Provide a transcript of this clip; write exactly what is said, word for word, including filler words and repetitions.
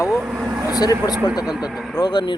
ನಾವು ಸರಿಪಡಿಸ್ಕೊಳ್ತಕ್ಕಂಥದ್ದು ರೋಗ.